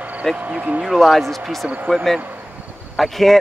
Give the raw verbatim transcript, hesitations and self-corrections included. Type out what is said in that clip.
that you can utilize this piece of equipment. I can't